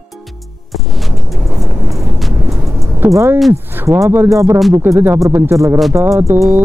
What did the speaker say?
तो गाइस वहाँ पर जहाँ पर हम रुके थे, जहाँ पर पंचर लग रहा था, तो।